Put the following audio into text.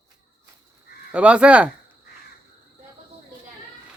ബാസേ.